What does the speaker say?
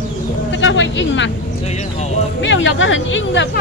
这个会硬吗？这也好。没有，有个很硬的。